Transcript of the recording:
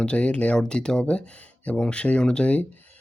অনুযায়ী লেআউট দিতে হবে এবং সেই অনুযায়ী।